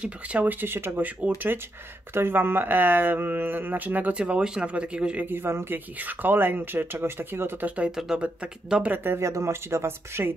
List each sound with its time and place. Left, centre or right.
0.0 s speech: right
5.2 s speech: right
7.6 s speech: right
7.9 s speech: centre
8.2 s speech: centre
8.9 s speech: right
9.2 s speech: right